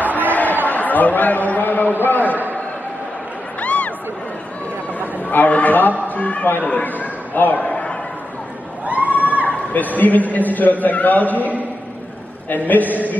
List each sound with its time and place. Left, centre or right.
0.3 s chatter: left
0.7 s a man's voice: left
2.2 s a man's voice: right
3.6 s a sound: left
5.3 s a man's voice: left
6.7 s a sound: left
8.8 s crowd: right
9.7 s a man's voice: left